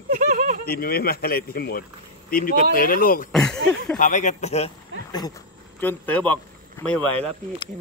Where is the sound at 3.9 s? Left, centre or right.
Left; by 6.4 s centre.